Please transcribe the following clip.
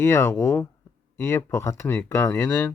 E하고 EF 같으니까 얘는.